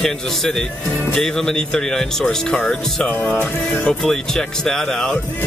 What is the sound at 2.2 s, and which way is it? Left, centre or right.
Speech, left.